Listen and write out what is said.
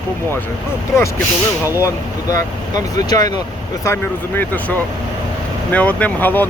Поможе. Ну, трошки долив галон туди. Там, звичайно, ви самі розумієте, що не одним галоном.